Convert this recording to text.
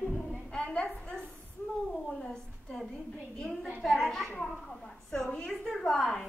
And that's the smallest teddy in the parachute. So here's the rhyme.